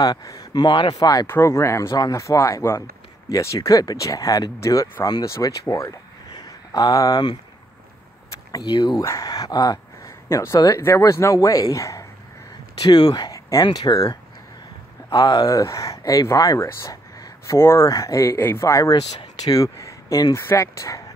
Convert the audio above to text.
modify programs on the fly. Well, yes, you could, but you had to do it from the switchboard. So there was no way to enter a virus, for a virus to infect.